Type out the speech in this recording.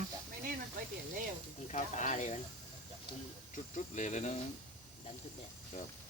ไม่แน่มันไปเปลี่ยนเร็ว มันเข้าตาเลยมัน ชุดๆเลยเลยนะ ดันสุดเลย ครับ